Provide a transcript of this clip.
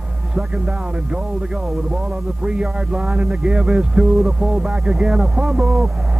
Second down and goal to go with the ball on the 3-yard line, and the give is to the fullback again. A fumble.